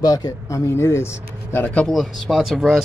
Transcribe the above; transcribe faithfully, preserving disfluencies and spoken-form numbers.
Bucket. I mean, it is got a couple of spots of rust.